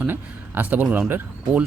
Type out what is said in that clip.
আস্তাবল গ্রাউন্ডের পোল।